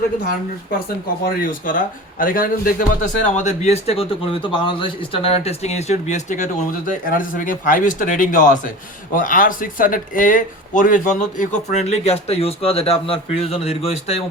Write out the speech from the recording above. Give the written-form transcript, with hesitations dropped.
কিন্তু 100% কপারের ইউজ করা। আর এখানে কিন্তু দেখতে পাচ্ছেন আমাদের বিএসটি কর্তৃক অনুমোদিত, Bangladesh standard testing institute BST কর্তৃক অনুমোদিত energy saving 5 star rating দেওয়া আছে এবং R600A পরিবেশ বান্ধব ইকো ফ্রেন্ডলি গ্যাসটা ইউজ করা, যেটা আপনার ফ্রিজের জন্য দীর্ঘস্থায়ী এবং।